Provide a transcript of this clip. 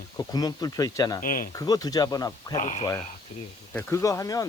그 구멍 뚫혀 있잖아. 예. 그거 두 잡아놔 해도 좋아요. 그래요. 네, 그거 하면.